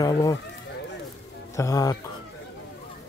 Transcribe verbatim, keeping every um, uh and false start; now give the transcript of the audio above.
Bravo. Tako.